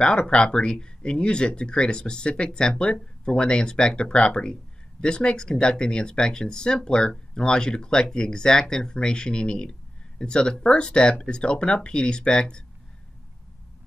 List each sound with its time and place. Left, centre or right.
0.0 s speech: centre